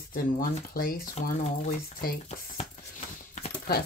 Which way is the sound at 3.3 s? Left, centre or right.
Left.